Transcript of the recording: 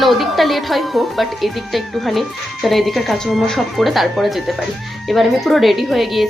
ওদিকটা লেট হয় হোক, বাট এদিকটা একটুখানি যেন এদিকের কাজকর্ম সব করে তারপরে যেতে পারি। এবার আমি পুরো রেডি হয়ে গিয়েছি।